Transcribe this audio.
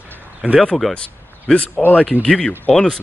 And therefore, guys, this is all I can give you, honestly.